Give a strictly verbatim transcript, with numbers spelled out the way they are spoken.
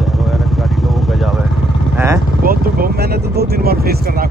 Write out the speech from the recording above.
Royal गाड़ी लोगों का जावे हैं। बहुत दुख हो, मैंने तो दो तीन बार फेस कर रहा।